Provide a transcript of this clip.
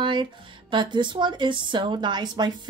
But this one is so nice. My